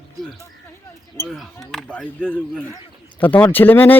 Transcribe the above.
ওই বাড়িতে ওখানে। তা তোমার ছেলে মেয়ে নেই?